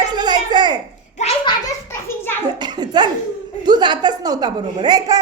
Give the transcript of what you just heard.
जायचंय. गाईस, माझ्या traffic jam. चल, तू जातच नव्हता बरोबर आहे का?